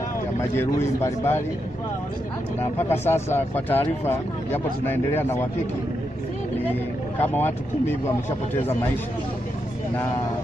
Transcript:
Ya majeruhi mbalimbali, na mpaka sasa kwa taarifa, japo tunaendelea na uhakiki, ni kama watu 10 hivi wameshapoteza maisha na.